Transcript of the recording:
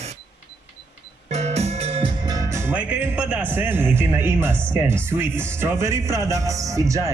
Umaykayon padasen iti naimas ken sweet strawberry products idiay.